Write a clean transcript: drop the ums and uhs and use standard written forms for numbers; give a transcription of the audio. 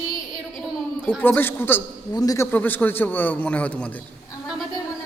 এরকম। ও প্রবেশ কোথা, কোন দিকে প্রবেশ করেছে মনে হয় তোমাদের? আমাদের।